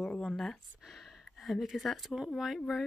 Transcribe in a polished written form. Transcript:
Or one less, because that's what white